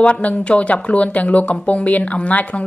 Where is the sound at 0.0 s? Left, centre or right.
Left.